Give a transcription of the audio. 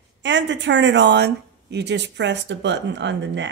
And to turn it on, you just press the button on the neck.